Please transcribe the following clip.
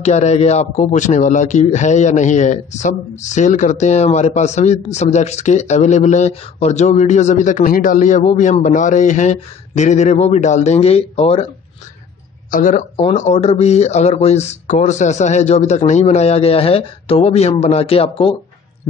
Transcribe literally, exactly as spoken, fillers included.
क्या रह गया आपको पूछने वाला कि है या नहीं है। सब सेल करते हैं, हमारे पास सभी सब्जेक्ट्स के अवेलेबल हैं और जो वीडियोस अभी तक नहीं डाली है वो भी हम बना रहे हैं, धीरे धीरे वो भी डाल देंगे। और अगर ऑन ऑर्डर भी अगर कोई कोर्स ऐसा है जो अभी तक नहीं बनाया गया है तो वो भी हम बना के आपको।